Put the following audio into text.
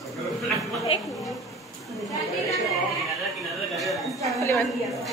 एक मिनट।